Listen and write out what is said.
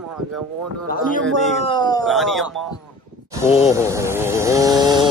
ராணியம்மா. ஓஹோ.